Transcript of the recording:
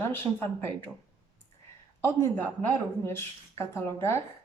Na naszym fanpage'u. Od niedawna również w katalogach.